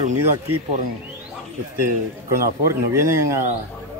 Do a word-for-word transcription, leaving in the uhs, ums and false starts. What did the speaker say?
Reunido aquí por este, CONAFOR, nos vienen a,